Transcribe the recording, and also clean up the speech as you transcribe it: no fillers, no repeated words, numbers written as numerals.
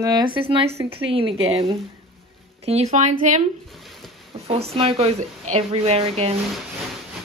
This is nice and clean again. Can you find him before snow goes everywhere again?